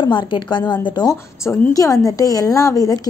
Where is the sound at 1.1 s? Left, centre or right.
Left.